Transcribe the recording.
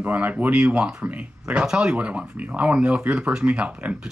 Going like, what do you want from me? Like, I'll tell you what I want from you. I want to know if you're the person we help and